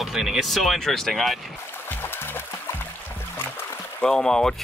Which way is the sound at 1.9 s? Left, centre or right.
Left.